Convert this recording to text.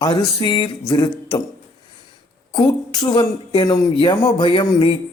அறுசீர் விருத்தம். கூற்றுவன் எனும் யமபயம்.